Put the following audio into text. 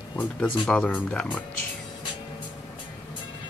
Well, it doesn't bother him that much.